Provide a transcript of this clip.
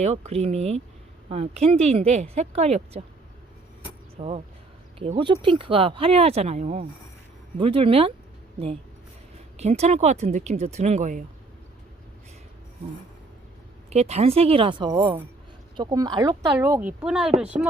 그림이 캔디인데 색깔이 없죠. 그래서 호주 핑크가 화려하잖아요. 물들면 네, 괜찮을 것 같은 느낌도 드는 거예요. 이게 단색이라서 조금 알록달록 이쁜 아이를 심어.